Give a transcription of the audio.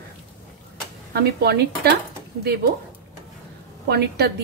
আমি পনিরটা দেব। পনিরটা।